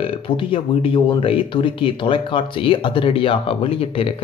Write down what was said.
புதிய வீடியோ ஒன்றை துருக்கி தொலைக்காட்சி அதிரடியாக வெளியிட்டிருக்கிறது.